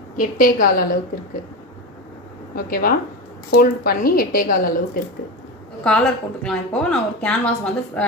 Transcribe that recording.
8.25 அளவுக்கு இருக்குது. ஓகேவா? ஃபோல்ட் பண்ணி 8.25 அளவுக்கு இருக்குது. காலர் போட்டுக்கலாம். இப்போது நான் ஒரு கேன்வாஸ் வந்து